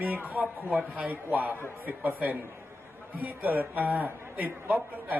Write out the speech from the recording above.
มีครอบครัวไทยกว่า 60%ที่เกิดมาติดลบตั้งแต่